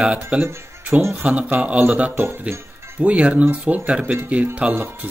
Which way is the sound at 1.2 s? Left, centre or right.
Centre.